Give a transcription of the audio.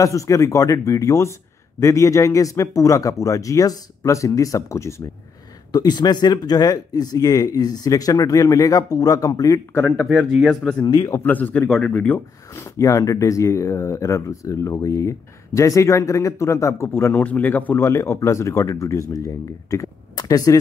Plus उसके recorded videos दे दिए जाएंगे इसमें, पूरा का पूरा जीएस प्लस हिंदी सब कुछ इसमें। तो इसमें सिर्फ जो है ये सिलेक्शन मटेरियल मिलेगा पूरा complete, current affair, GS plus Hindi और प्लस इसके रिकॉर्डेड वीडियो। या 100 डेज ये एरर हो गई है। ये जैसे ही ज्वाइन करेंगे तुरंत आपको पूरा नोट्स मिलेगा फुल वाले और plus recorded videos मिल जाएंगे, ठीक है। Test series.